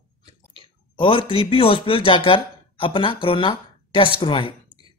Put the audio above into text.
और करीबी हॉस्पिटल जाकर अपना कोरोना टेस्ट करवाएं।